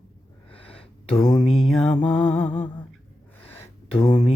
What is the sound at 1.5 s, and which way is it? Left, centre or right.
Mantra, centre.